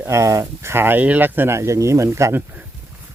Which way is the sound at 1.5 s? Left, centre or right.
Right.